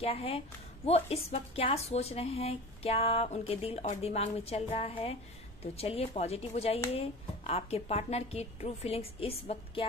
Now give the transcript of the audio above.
क्या है, वो इस वक्त क्या सोच रहे हैं, क्या उनके दिल और दिमाग में चल रहा है। तो चलिए पॉजिटिव हो जाइए। आपके पार्टनर की ट्रू फीलिंग्स इस वक्त क्या।